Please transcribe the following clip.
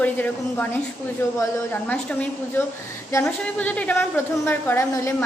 যেরকম গণেশ পুজো বলো, জন্মাষ্টমীর পুজো, জন্মাষ্টমী পুজোটা এটা আমার প্রথমবার করা, নইলে।